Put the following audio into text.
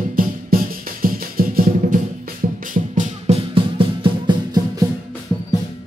(no speech)